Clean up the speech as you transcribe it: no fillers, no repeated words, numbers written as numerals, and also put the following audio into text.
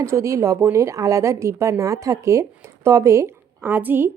যদি লবণের আলাদা ডিব্বা না থাকে তবে আজই।